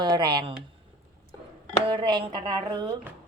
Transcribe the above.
Meringue กระรือ